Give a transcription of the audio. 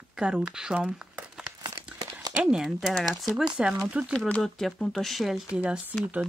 Caruccio. E niente ragazze, questi erano tutti i prodotti appunto scelti dal sito.